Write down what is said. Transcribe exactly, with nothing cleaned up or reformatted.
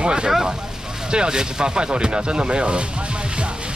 会水牌，最后一个一百拜托你了，真的没有了。